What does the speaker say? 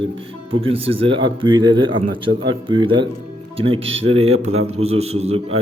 Bugün sizlere ak büyüleri anlatacağız. Ak büyüler yine kişilere yapılan huzursuzluk,